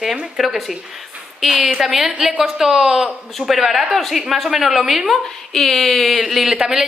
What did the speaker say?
Creo que sí. Y también le costó súper barato, sí, más o menos lo mismo. Y también le